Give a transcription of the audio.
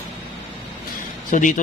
So dito